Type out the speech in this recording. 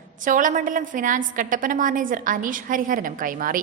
Cholamandalam finance Kattappana manager Aneesh ഹരിഹരനും കൈമാറി.